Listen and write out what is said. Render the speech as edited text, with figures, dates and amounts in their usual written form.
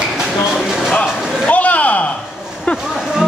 Hola!